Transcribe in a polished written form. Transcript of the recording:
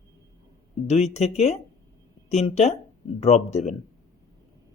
2 থেকে 3টা ড্রপ দেবেন।